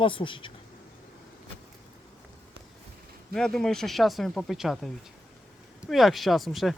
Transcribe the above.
Сушечка. Ну, я думаю, що з часом і попечатають. Ну як з часом, ще.